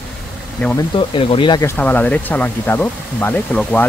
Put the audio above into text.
De momento, el gorila que estaba a la derecha lo han quitado, ¿vale? Con lo cual